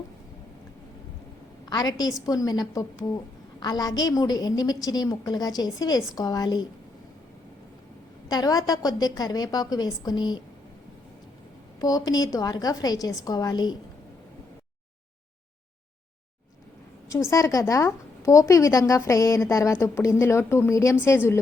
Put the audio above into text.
అర tea spoon మినప్పప్పు, అలాగే 3 ఎండుమిర్చిని ముక్కలుగా చేసి వేసుకోవాలి. తర్వాత కొద్దిగా కరివేపాకు వేసుకుని పోపుని దోరగా ఫ్రై చేసుకోవాలి. చూసారు కదా, పోపు ఈ విధంగా ఫ్రై అయిన తర్వాత ఇప్పుడు ఇందులో 2 మీడియం సైజ్.